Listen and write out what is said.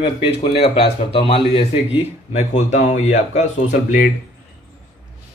मैं पेज खोलने का प्रयास करता हूँ। मान लीजिए जैसे कि मैं खोलता हूँ ये आपका सोशल ब्लेड।